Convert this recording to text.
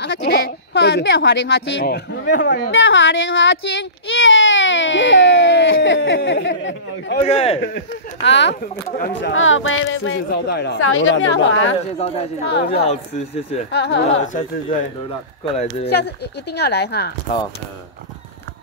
啊，阁一个看妙法莲华经，妙法莲华经，耶！ OK，好，哦，拜拜拜，谢谢招待啦，少一个妙华，谢谢招待，谢谢。东西好吃，谢谢。好，下次再过来这边。下次一定要来哈。好。